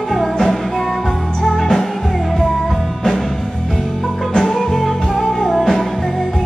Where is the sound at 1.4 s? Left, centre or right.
Centre.